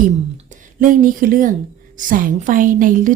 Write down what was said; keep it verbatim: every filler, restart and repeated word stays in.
พิมพ์ เรื่องนี้คือเรื่องแสงไฟในฤ